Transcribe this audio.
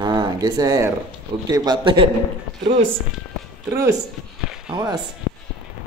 Nah, geser. Oke, paten. Terus. Terus. Awas.